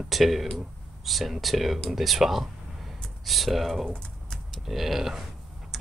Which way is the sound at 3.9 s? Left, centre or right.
Centre.